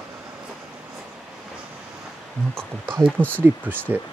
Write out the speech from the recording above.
なんかこうタイムスリップして。